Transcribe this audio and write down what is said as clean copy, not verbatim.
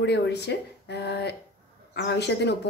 കൂടി ഒഴിച്ച് ആവശ്യത്തിന് ഉപ്പും.